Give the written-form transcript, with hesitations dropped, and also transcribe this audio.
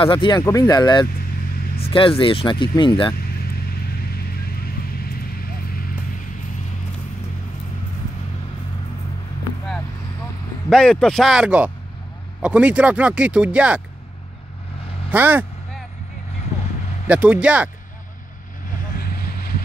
Hát ilyenkor minden lehet. Ez kezdés nekik minden. Bejött a sárga. Akkor mit raknak ki, tudják? Ha? De tudják?